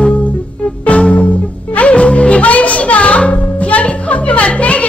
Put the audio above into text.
아유, 이봐입시다. 여기 커피 맛 되게.